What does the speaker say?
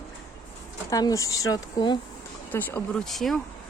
Tam już w środku ktoś obrócił.